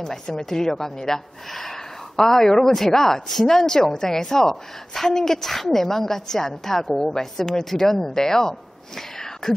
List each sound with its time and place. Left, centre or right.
0.0 s a woman's voice: centre
2.1 s a woman's voice: centre